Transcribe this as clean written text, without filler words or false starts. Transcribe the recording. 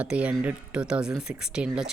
End 2016లో.